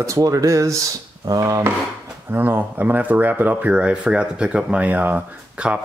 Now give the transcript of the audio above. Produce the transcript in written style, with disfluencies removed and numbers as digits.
That's what it is. I don't know. I'm gonna have to wrap it up here. I forgot to pick up my cop.